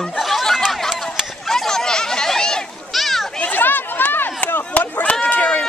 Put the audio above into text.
One person to carry.